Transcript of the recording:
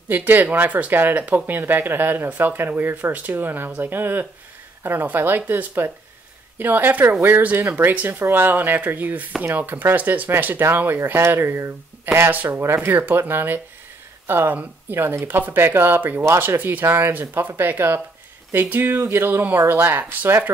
It did. When I first got it, it poked me in the back of the head, and it felt kind of weird first too. And I was like, I don't know if I like this, but you know, after it wears in and breaks in for a while, and after you've, you know, compressed it, smashed it down with your head or your ass or whatever you're putting on it, you know, and then you puff it back up, or you wash it a few times and puff it back up, they do get a little more relaxed. So after